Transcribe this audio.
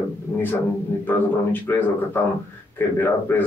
Nisem pravzaprav nič plezal, ker tam, kjer bi rad plezal,